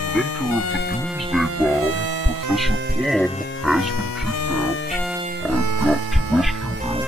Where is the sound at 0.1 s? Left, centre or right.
Left.